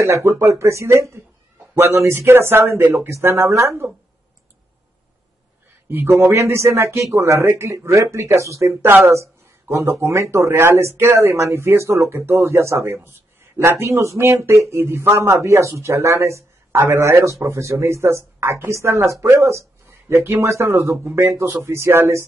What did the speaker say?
La culpa al presidente, cuando ni siquiera saben de lo que están hablando. Y como bien dicen aquí, con las réplicas sustentadas con documentos reales, queda de manifiesto lo que todos ya sabemos. Latinus miente y difama vía sus chalanes a verdaderos profesionistas. Aquí están las pruebas y aquí muestran los documentos oficiales.